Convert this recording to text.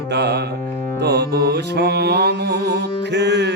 তব সমক্ষে।